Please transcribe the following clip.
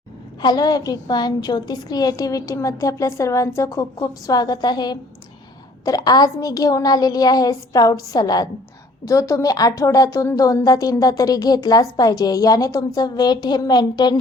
Hello everyone, ज्योतिष क्रिएटिव्हिटीमध्ये आपल्या सर्वांचं खूप खूप स्वागत आहे. तर आज मी घेऊन आलेली आहे स्प्राऊट सलाद, जो तुम्ही आठवड्यातून दोनदा तीनदा तरी घेतलाच पाहिजे. याने तुमचं वेट हे मेंटेन.